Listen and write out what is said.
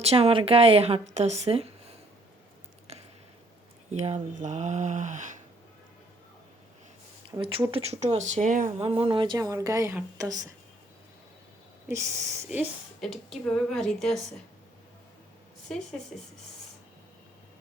হচ্ছে আমার গায়ে হাঁটতাছে। ইয়াল্লাহ, আবার ছোট ছোট আছে, আমার মনে হয় যে আমার গায়ে হাঁটতাছে। ইস ইস, এটা কিভাবে বাড়িতে আছে। C C C C.